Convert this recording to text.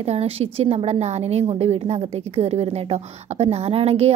ഇതാണ് ഷിച്ചിൻ നമ്മുടെ നാനിനെയും കൊണ്ട് വീടിനകത്തേക്ക് കയറി വരുന്നത് കേട്ടോ. അപ്പം നാനാണെങ്കിൽ